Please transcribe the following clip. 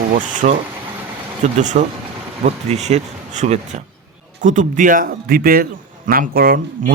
নববর্ষ 1432-এর শুভেচ্ছা। কুতুবদিয়া দ্বীপের নামকরণ।